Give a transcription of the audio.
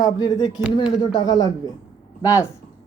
আপনি এটা যে কিনবেন, এটা জন্য টাকা লাগবে। ব্যাস।